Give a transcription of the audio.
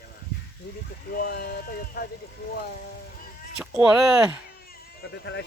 Tsis quaj li.